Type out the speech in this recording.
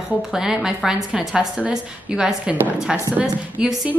Whole planet, my friends can attest to this. You guys can attest to this. You've seen